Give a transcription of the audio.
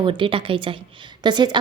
वरती टाकायचं आहे. तसेच.